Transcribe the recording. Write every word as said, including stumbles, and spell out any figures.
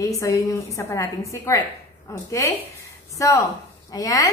Okay, so yun yung isa pa nating secret. Okay? So, ayan.